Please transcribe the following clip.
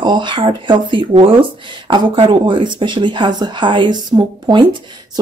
All heart healthy oils. Avocado oil especially has the highest smoke point. So